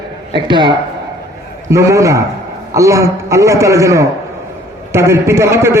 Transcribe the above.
একটা নমুনা। আল্লাহ তাআলা যেন তাদের পিতামাতাদের।